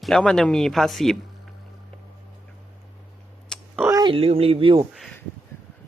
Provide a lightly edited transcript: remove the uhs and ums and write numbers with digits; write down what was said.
แล้วมันยังมี passive โอ้ยลืมรีวิว